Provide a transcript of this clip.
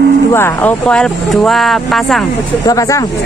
Dua, oh poel dua pasang. Dua pasang.